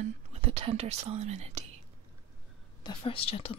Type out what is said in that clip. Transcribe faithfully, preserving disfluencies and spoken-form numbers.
With a tender solemnity. The first gentleman.